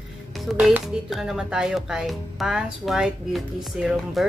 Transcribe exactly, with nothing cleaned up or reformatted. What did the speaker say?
So guys, dito na naman tayo kay Pond's White Beauty Serum.